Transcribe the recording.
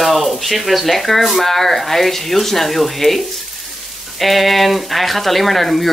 Wel op zich best lekker, maar hij is heel snel heel heet. En hij gaat alleen maar naar de muur.